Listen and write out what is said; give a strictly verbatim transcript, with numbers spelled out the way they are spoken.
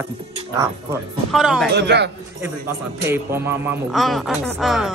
Ah, fuck, fuck. Hold on. If it's about some paper, my mama, we gon' uh, uh, uh, uh.